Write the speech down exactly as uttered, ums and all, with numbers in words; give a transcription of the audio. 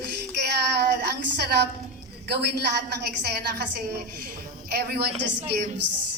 Kaya ang sarap gawin lahat ng eksena kasi everyone just gives.